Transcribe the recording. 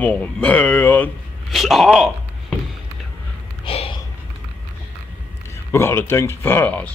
On, man. Ah! We gotta think fast.